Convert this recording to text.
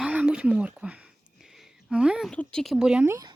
Мала бути морква. Але тут тільки бур'яни.